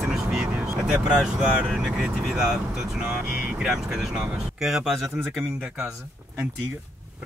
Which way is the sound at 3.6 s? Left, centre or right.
Centre.